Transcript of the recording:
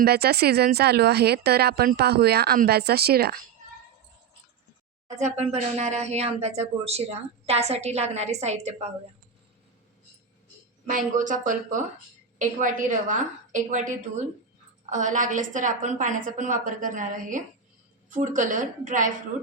आंब्याचा सीझन चालू आहे, तर आपण पाहूया आंब्याचा शिरा. आज आपण बनवणार आहे आंब्याचा गोड शिरा. त्यासाठी लागणारे साहित्य पाहूया. मँगोचा पल्प, एक वाटी रवा, एक वाटी दूध, लागलंच तर आपण पाण्याचा पण वापर करणार आहे. Food colour, dry fruit.